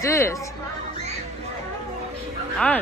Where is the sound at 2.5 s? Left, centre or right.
Centre.